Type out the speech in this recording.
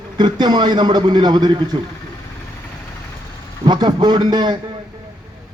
കൃത്യമായി നമ്മുടെ മുന്നിൽ അവതരിപ്പിച്ചു. വഖഫ് ബോർഡിന്റെ.